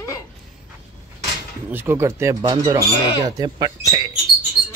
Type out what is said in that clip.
इसको करते हैं बंद और हम लेके आते हैं पट्ठे।